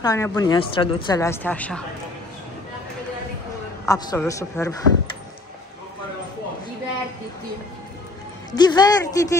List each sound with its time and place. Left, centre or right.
0.0 s a woman's voice: centre
3.8 s a woman's voice: centre
8.5 s a woman's voice: centre